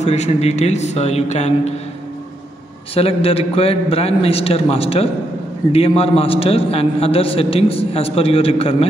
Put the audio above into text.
Configuration details, you can select the required Brandmeister master, DMR master and other settings as per your requirement.